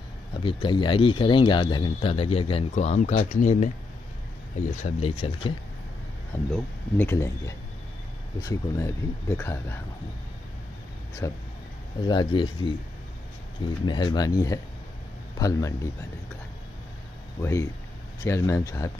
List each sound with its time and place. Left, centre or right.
0.4 s speech: left
4.8 s speech: left
6.3 s speech: centre
11.2 s speech: centre
13.8 s speech: centre
17.4 s speech: centre